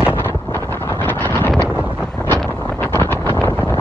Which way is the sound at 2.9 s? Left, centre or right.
Left.